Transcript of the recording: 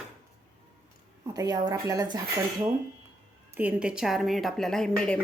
आता यावर आपल्याला झाकण ठेवून 3 ते 4 मिनिट आपल्याला हे मिडियम.